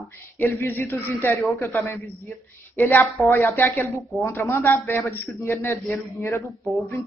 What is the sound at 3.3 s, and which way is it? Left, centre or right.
Speech, left.